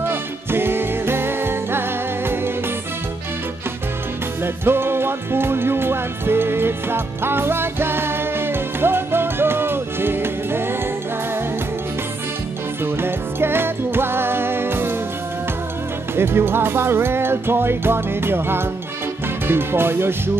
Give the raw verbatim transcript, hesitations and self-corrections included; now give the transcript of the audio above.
Jail nice. Let no one fool you and say it's a paradise. No, no, no, jail nice. So let's get wise. If you have a real toy gun in your hand, before you shoot.